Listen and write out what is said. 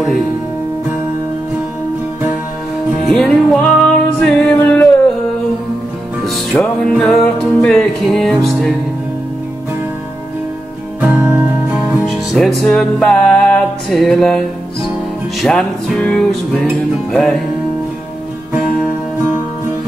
Anyone who's ever loved is strong enough to make him stay. She's entered by taillights shining through his window pane.